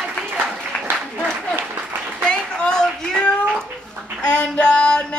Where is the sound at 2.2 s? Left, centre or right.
Centre.